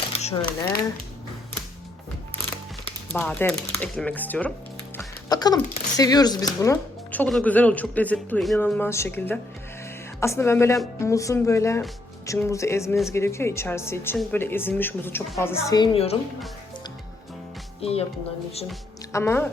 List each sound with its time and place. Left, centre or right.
0.1 s a sound: left
3.1 s speech: centre
17.7 s speech: left
19.1 s speech: centre